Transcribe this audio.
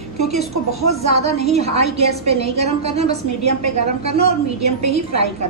क्योंकि इसको बहुत ज़्यादा नहीं, हाई गैस पे नहीं गरम करना, बस मीडियम पे गरम करना और मीडियम पे ही फ्राई करना।